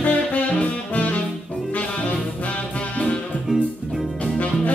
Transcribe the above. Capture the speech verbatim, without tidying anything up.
(no speech)